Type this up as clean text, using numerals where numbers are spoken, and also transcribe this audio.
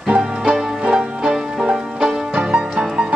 (no speech)